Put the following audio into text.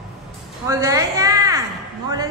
Ngồi ghế nha. Ngồi lên.